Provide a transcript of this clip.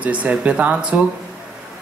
Giuseppe Tanzug.